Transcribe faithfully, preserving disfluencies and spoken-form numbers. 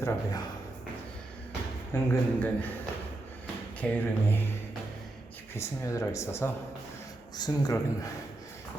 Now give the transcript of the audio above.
더라고요. 은근은근 게으름이 깊이 스며들어 있어서 무슨 그런.